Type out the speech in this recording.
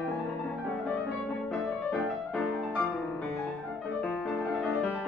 (no speech)